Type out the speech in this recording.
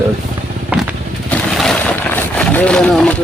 അതേപോലെ തന്നെ നമുക്ക്.